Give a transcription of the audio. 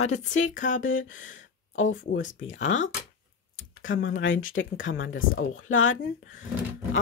C-Kabel auf USB-A. Kann man reinstecken, kann man das auch laden.